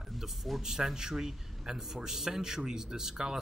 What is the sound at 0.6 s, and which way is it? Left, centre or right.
A man's voice, centre.